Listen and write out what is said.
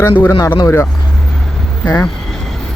ഇത്രയും ദൂരം നടന്നു വരിക.